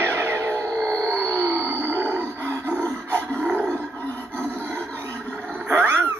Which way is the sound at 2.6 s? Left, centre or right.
Left.